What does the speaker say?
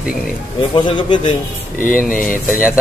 Nih. Ya, fosil kepiting. Ini ternyata.